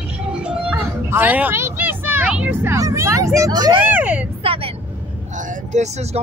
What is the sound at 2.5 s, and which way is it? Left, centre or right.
Speech, right.